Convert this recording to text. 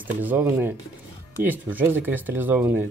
Кристаллизованные, есть уже закристаллизованные.